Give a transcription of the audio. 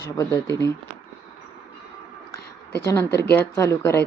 अशा पद्धतीने. त्याच्यानंतर गॅस चालू करायचा.